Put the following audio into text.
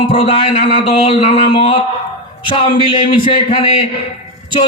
সম্প্রদায়, নানা দল, নানা মত, সব মিলেমিশে এখানে।